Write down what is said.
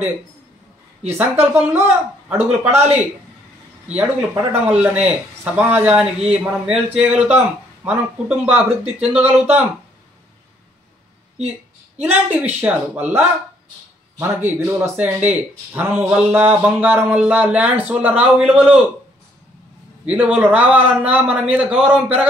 ఈ సంకల్పంలో అడుగులు పడాలి. ఈ అడుగులు పడటం వల్లనే సమాజానికి మనం మేలు చేయగలుగుతాం, మనం కుటుంబాభివృద్ధి చెందగలుగుతాం. ఇలాంటి విషయాల వల్ల మనకి విలువలు వస్తాయండి. ధనము వల్ల, బంగారం వల్ల, ల్యాండ్స్ వల్ల రావు విలువలు. విలువలు రావాలన్నా మన మీద గౌరవం పెరగాలి.